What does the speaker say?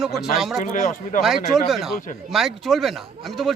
করছি না, আমরা মাইক চললে অসুবিধা হবে না, এটা মাইক চলবে না, আপনি বলছেন? মাইক চলবে না, আমি তো বলছি।